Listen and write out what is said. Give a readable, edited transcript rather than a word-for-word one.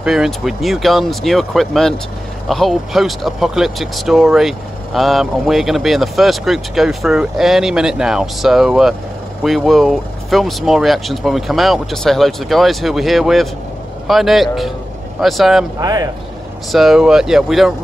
Experience with new guns, new equipment, a whole post-apocalyptic story, and we're going to be in the first group to go through any minute now. So we will film some more reactions when we come out. We'll just say hello to the guys who we're here with. Hi Nick. Hello. Hi Sam. Hi. So yeah, we don't